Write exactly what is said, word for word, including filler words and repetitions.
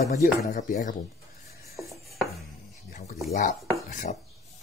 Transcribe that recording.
มาเยอะขนาดครับปีไอ้ครับผม เดี๋ยวเขาก็จะลาบนะครับ